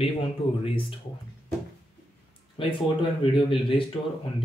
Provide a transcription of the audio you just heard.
We want to restore. Like photo and video will restore on.